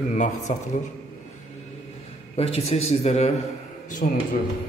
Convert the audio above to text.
Nağd satılır. Və keçək sizlərə sonuncu.